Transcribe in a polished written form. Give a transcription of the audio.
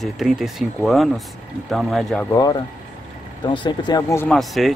35 anos, então não é de agora. Então sempre tem alguns macetes.